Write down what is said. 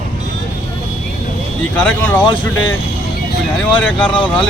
ఈ కార్యక్రమం రావాల్సి ఉంటే కొన్ని అనివార్య కారణాలు రాలేదు.